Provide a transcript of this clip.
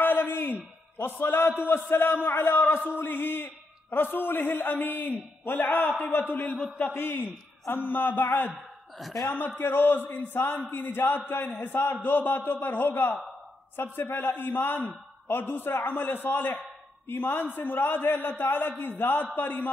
العالمین والصلاة والسلام على رسوله الأمین والعاقبة للمتقین، اما بعد۔ قیامت کے روز انسان کی نجات کا انحصار دو باتوں پر ہوگا، سب سے پہلا ایمان اور دوسرا عمل صالح۔ ایمان سے مراد ہے اللہ تعالیٰ کی ذات پر ایمان۔